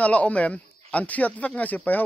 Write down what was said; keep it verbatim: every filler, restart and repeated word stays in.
La awm em? An thiat vek nge sipai ho?